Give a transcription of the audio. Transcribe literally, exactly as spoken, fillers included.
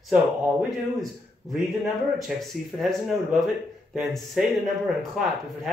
So all we do is read the number, check see if it has a note above it, then say the number and clap if it has.